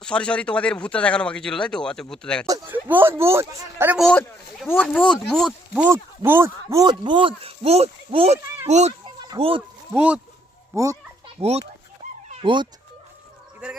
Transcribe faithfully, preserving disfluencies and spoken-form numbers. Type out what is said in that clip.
Sorry sorry, তোমাদের ভূতটা দেখানো বাকি ছিল, তাই তো? আচ্ছা, ভূতটা দেখাচ্ছি। ভূত ভূত, আরে ভূত ভূত ভূত ভূত ভূত ভূত ভূত ভূত ভূত ভূত ভূত ভূত ভূত ভূত ভূত।